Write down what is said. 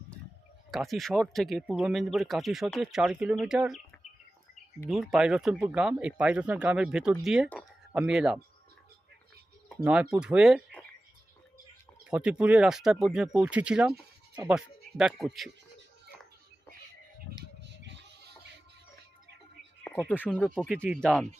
কাঁথি শহর থেকে, পূর্ব মেদিনীপুরের কাঁথি শহর থেকে 4 কিলোমিটার দূর পাইরোচনপুর গ্রাম। এই পাইরোচন গ্রামের ভেতর দিয়ে আমি এলাম। নয়পুর হয়ে ফতেপুরের রাস্তা পর্যন্ত পৌঁছেছিলাম, আবার ব্যাক করছি। কত সুন্দর প্রকৃতির দান।